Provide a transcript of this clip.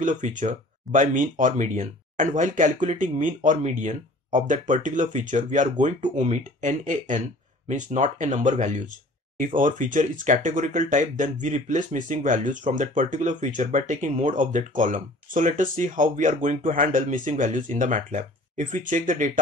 Feature by mean or median. And while calculating mean or median of that particular feature, we are going to omit NaN, means not a number values. If our feature is categorical type, then we replace missing values from that particular feature by taking mode of that column. So let us see how we are going to handle missing values in the MATLAB. If we check the data